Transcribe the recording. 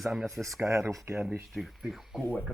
Zamiast SKR-ów kiedyś, tych kółek.